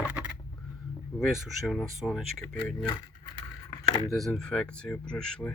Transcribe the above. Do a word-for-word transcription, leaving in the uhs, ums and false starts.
Висушив на сонечки півдня, щоб дезінфекцію пройшли.